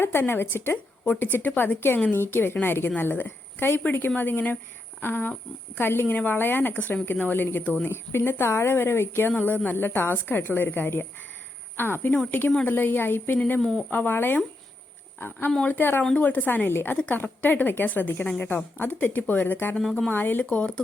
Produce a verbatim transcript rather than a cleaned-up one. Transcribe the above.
തന്നെ വെച്ചിട്ട് ഒട്ടിച്ചിട്ട് പതുക്കെ അങ്ങ് നീക്കി വെക്കണമായിരിക്കും നല്ലത്. കൈ പിടിക്കുമ്പോൾ അതിങ്ങനെ കല്ലിങ്ങനെ വളയാനൊക്കെ ശ്രമിക്കുന്ന പോലെ എനിക്ക് തോന്നി. പിന്നെ താഴെ വരെ വെക്കുക എന്നുള്ളത് നല്ല ടാസ്ക് ആയിട്ടുള്ളൊരു കാര്യമാണ്. ആ പിന്നെ ഒട്ടിക്കുമ്പോൾ ഉണ്ടല്ലോ ഈ ഐപ്പിന്നിന്റെ മോ ആ വളയം, ആ മുകളിലത്തെ ആ റൗണ്ട് പോലത്തെ സാധനമില്ലേ, അത് കറക്റ്റായിട്ട് വെക്കാൻ ശ്രദ്ധിക്കണം കേട്ടോ. അത് തെറ്റിപ്പോകരുത്. കാരണം നമുക്ക് മാലയിൽ കോർത്ത്.